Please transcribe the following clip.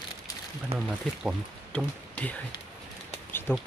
Npaj no mas thiaj pom coob tiag. Tsis tau.